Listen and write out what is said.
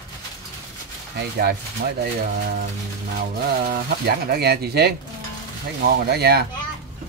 Hay trời, mới đây màu nó hấp dẫn rồi đó nha chị Sen. Thấy ngon rồi đó nha.